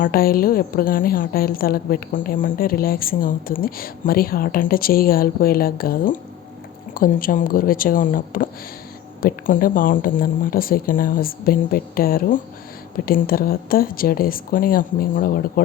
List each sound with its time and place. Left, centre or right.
0.0 s a woman's voice: left